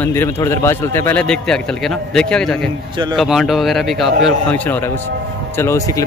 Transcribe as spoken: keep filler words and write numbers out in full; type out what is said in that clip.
मंदिर में थोड़ी देर बाद चलते हैं, पहले देखते हैं आगे चल के ना, देखिए आगे जाके चलो। कमांडो वगैरह भी काफ़ी और फंक्शन हो रहा है कुछ, चलो उसी क्लिप।